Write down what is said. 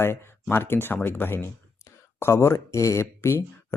মার্কিন সামরিক বাহিনী। খবর এএফপি।